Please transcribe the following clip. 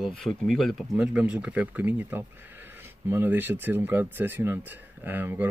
Ele foi comigo, olha, pelo menos bebemos um café por caminho e tal. Mas não deixa de ser um bocado decepcionante. Agora.